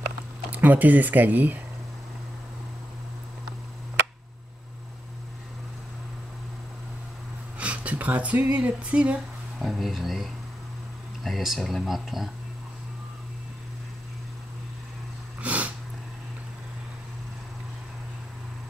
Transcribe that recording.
Monter les escaliers. Tu le prends-tu, lui, le petit, là? Oui, je l'ai. Là, il est sur le matelas.